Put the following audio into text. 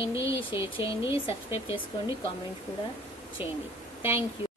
Share చేయండి, subscribe చేసుకోండి, comment కూడా చేయండి. Thank you.